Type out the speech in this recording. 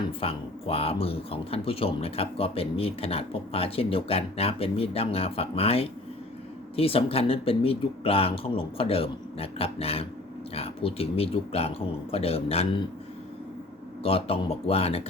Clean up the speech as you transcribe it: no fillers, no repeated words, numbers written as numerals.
ฝั่งขวามือของท่านผู้ชมนะครับ ก็เป็นมีดขนาดพกพาเช่นเดียวกันนะเป็นมีดด้ามงาฝักไม้ ที่สำคัญนั้นเป็นมีดยุคกลางของหลวงพ่อเดิมนะครับนะ พูดถึงมีดยุคกลางของหลวงพ่อเดิมนั้น ก็ต้องบอกว่านะ